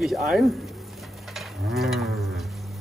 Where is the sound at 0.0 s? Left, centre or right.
Centre.